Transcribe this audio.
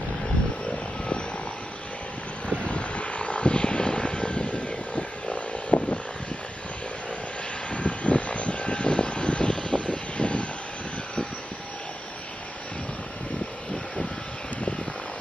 (no speech)